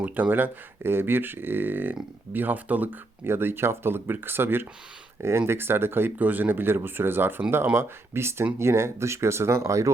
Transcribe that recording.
Muhtemelen bir haftalık ya da 2 haftalık bir kısa bir endekslerde kayıp gözlenebilir bu süre zarfında ama BIST'in yine dış piyasadan ayrı.